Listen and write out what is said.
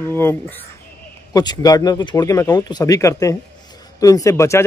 कुछ गार्डनर को छोड़ के मैं कहूँ तो सभी करते हैं, तो इनसे बचा।